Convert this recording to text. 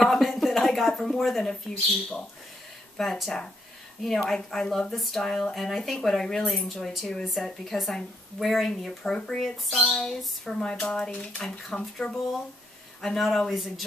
Comment that I got from more than a few people. But, you know, I love the style, and I think what I really enjoy too is that because I'm wearing the appropriate size for my body, I'm comfortable. I'm not always